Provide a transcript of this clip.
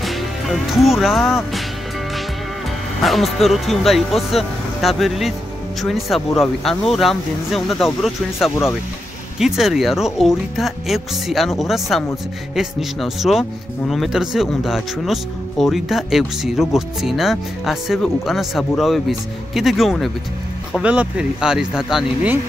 თუ რა ატმოსფეროთი უნდა იყოს დაბერილი ჩვენი საბურავი, ანუ რამდენზე უნდა დავბეროთ ჩვენი საბურავი. გიწერია, რომ 2 და 6, ანუ 260. ეს ნიშნავს, რომ მანომეტრზე უნდა აჩვენოს 2 და 6, როგორც წინა, ასევე უკანა საბურავებიც. კიდე გეუბნებით, ყველაფერი არის დატანილი.